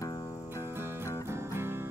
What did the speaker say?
(no speech)